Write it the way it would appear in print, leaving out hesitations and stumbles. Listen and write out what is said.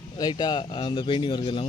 லைட்டாக அந்த painting work இல்லாமல்.